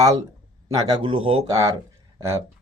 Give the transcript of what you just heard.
লাল নাগাগুলো হোক আর।